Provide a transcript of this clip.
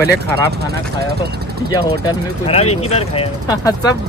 भले खराब खाना खाया हो या होटल में कुछ खराब एक ही बार खाया है। सब।